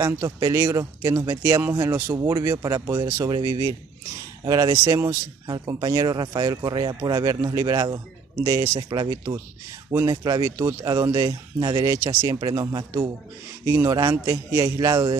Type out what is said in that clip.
Tantos peligros que nos metíamos en los suburbios para poder sobrevivir. Agradecemos al compañero Rafael Correa por habernos librado de esa esclavitud, una esclavitud a donde la derecha siempre nos mantuvo, ignorante y aislado de